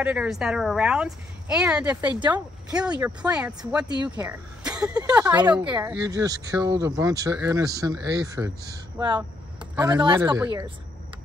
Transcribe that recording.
Predators that are around, and if they don't kill your plants, what do you care? I don't care. You just killed a bunch of innocent aphids. Well, over the last couple years.